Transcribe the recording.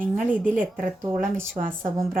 നിങ്ങൾ ഇതിൽ എത്രത്തോളം വിശ്വാസവും.